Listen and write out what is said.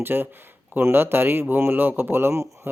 ఉంచకుండా తరి భూముల్లో ఒక పొలం.